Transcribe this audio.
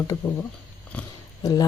പോവാം. എല്ലാ.